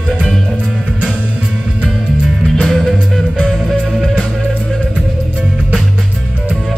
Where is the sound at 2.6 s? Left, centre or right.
Centre.